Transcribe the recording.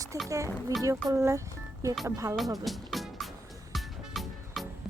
থেকে ভিডিও করলে এটা ভালো হবে।